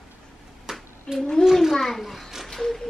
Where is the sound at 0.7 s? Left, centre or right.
Centre.